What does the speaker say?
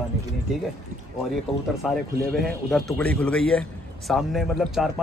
आने के लिए, ठीक है। और ये कबूतर सारे खुले हुए हैं, उधर टुकड़ी खुल गई है सामने, मतलब 4-5।